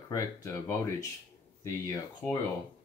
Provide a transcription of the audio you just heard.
Correct voltage, the coil.